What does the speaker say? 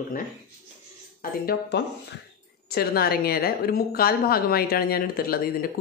അതിന്റെ ഒപ്പം ചെറുനാരങ്ങയുടെ ഒരു മുക്കാൽ ഭാഗമായിട്ടാണ് ഞാൻ എടുത്തിട്ടുള്ളത്. ഇതിന്റെ.